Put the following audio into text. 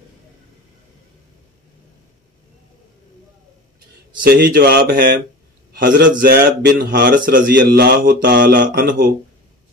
सही जवाब है हज़रत ज़ैद बिन हारिस रज़ी अल्लाह ताला अन्हु।